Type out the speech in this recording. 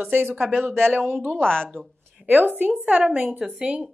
Vocês, o cabelo dela é ondulado. Eu, sinceramente, assim,